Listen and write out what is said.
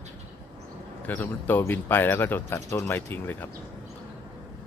เธอมันโตบินไปแล้วก็จะตัดต้นไม้ทิ้งเลยครับ